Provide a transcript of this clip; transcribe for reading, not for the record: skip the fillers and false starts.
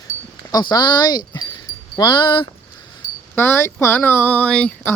เอาซ้าย ขวา ซ้ายขวาหน่อยเอา